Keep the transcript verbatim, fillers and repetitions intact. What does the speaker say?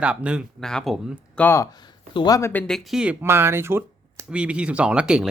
ดับหนึ่งนะครับผมก็ถือว่ามันเป็น deck ที่มาในชุด วี บี ที สิบสอง แล้วเก่งเลย